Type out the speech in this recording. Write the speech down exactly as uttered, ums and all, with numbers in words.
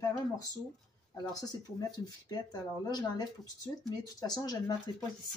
Par un morceau. Alors ça, c'est pour mettre une flippette. Alors là, je l'enlève pour tout de suite, mais de toute façon, je ne le mettrai pas ici.